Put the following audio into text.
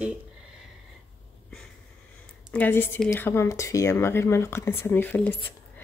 عزيزتي اللي خممت فيا ما غير ما نقعد نسمي في الاسم.